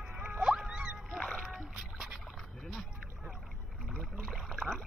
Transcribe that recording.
Meron na. Ha?